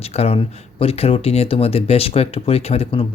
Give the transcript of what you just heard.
কারণ পরীক্ষার রুটিনে তোমাদের বেশ কয়েকটা পরীক্ষার মধ্যে কোনো।